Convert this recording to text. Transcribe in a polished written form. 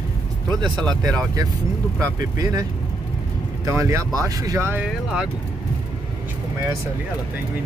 Toda essa lateral aqui é fundo para APP, né? Então ali abaixo já é lago. A gente começa ali, ela tem o